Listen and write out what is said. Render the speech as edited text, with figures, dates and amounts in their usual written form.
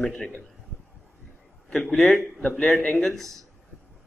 Symmetrical. Calculate the blade angles.